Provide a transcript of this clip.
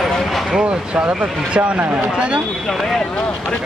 वो सारा पर पीछे आना है। पीछे आ जाओ।